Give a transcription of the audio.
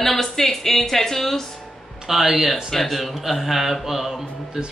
Number 6, any tattoos? Yes, I do. I have this.